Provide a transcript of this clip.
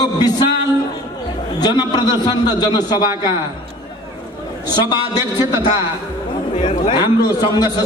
विशाल जनप्रदर्शन र जनसभाका सभाध्यक्ष तथा हाम्रो संघर्ष।